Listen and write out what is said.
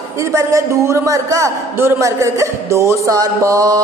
இது பாருங்க, தூரமா இருக்கா? தூரமா இருக்கிறதுக்கு those are.